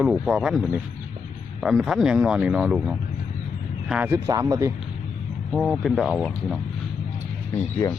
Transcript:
ลูกพ่อพันธุ์พุ่นนี่ อันพันธุ์หยังนอนนี่เนาะลูกเนาะ 53 บ่ติ โอ้ เป็นตาเอาอะพี่น้อง นี่เลี้ยง